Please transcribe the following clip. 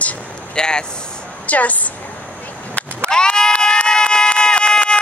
Yes. Jess.